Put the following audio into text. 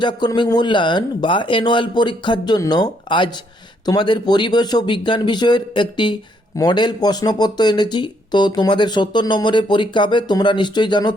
পর্যায়ক্রমিক মূল্যায়ন বা অ্যানুয়াল পরীক্ষার জন্য আজ তোমাদের পরিবেশ ও বিজ্ঞান বিষয়ের একটি মডেল প্রশ্নপত্র এনেছি। তো তোমাদের 70 নম্বরের পরীক্ষা হবে, তোমরা নিশ্চয়ই জানো।